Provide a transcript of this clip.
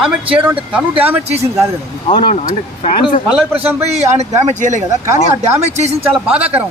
Damage చేయడం అంటే తను డ్యామేజ్ చేసింది కాదు కదా. అవునవును, అంటే ఫ్యాన్స్ పల్లవి ప్రశాంత్ పై ఆయన డ్యామేజ్ చేయలే కదా, కానీ ఆ డ్యామేజ్ చేసింది చాలా బాధాకరం.